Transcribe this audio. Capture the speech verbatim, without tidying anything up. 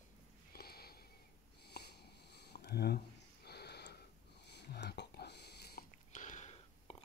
Ja. Na, guck mal. Guck.